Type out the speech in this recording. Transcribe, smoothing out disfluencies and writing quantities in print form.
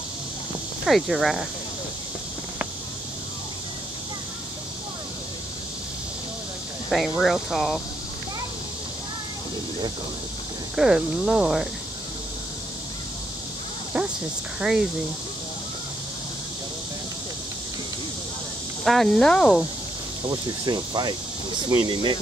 Hey, giraffe. This thing real tall. Good Lord. That's just crazy. I know. I wish you could see them fight and swing their neck.